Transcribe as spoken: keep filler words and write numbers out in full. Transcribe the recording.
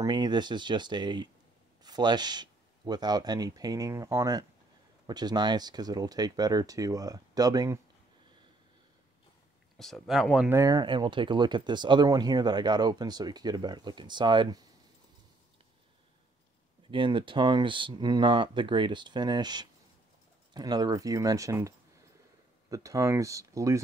For me, this is just a flesh without any painting on it, which is nice because it'll take better to uh, dubbing. Set that one there, and we'll take a look at this other one here that I got open so we could get a better look inside. Again, the tongue's not the greatest finish. Another review mentioned the tongue's losing.